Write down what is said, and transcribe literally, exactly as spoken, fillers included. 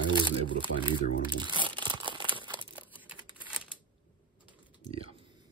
I wasn't able to find either one of them. Yeah.